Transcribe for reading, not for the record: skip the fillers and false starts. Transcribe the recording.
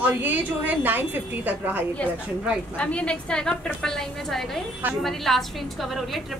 और ये जो है 950 तक रहा ये collection, right ma'am? ये नेक्स्ट आएगा 999 में जाएगा। ये हमारी last range cover हो रही है।